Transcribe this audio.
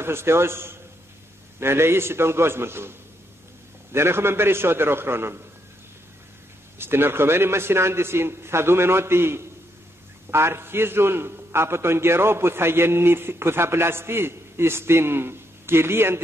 Θεός να ελεήσει τον κόσμο του. Δεν έχουμε περισσότερο χρόνο. Στην ερχομένη μας συνάντηση θα δούμε ότι αρχίζουν από τον καιρό που θα πλαστεί στην κοιλία.